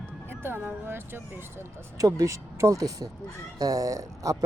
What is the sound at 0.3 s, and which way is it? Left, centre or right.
Speech, right.